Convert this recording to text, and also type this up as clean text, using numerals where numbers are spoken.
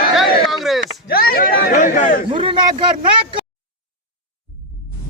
జై కాంగ్రెస్. మురళీనాయక్ గారి నాయకత్వం.